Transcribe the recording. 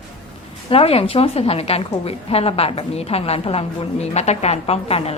แล้วอย่างช่วงสถานการณ์โควิดแพร่ระบาดแบบนี้ทางร้านพลังบุญมีมาตรการป้องกันอะไร